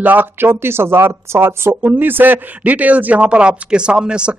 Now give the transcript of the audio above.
3,34,719 है। डिटेल्स यहां पर आपके सामने।